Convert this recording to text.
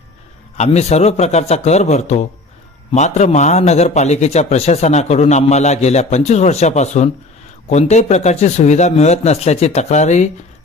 आम्ही सर्व प्रकारचा कर भरतो, मात्र महानगरपालिकेच्या प्रशासनाकडून आम्हाला गेल्या 25 वर्षापासून कोणत्याही प्रकारची सुविधा मिळत नसल्याची तक्रारी.